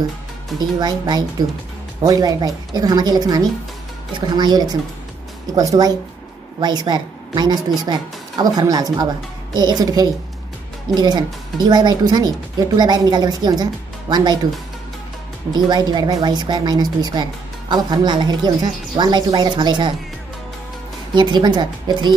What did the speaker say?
Dy by 2 whole divide by, यसको ठाउँमा के लेख्छौँ हामी? यसको ठाउँमा यो लेख्छौँ, equals to y, y square minus 2 square। अब फर्मुला हाल्छौँ। अब एकचोटि फेरि integration dy by 2 छ नि, यो 2लाई बाहिर निकालिदिएपछि के हुन्छ? 1 by 2 dy divide by y square minus 2 square। अब फर्मुला हाल्दाखेरि के हुन्छ? 1 बाई 2 बाहिर छँदैछ, यहाँ 3 पनि छ, यो 3।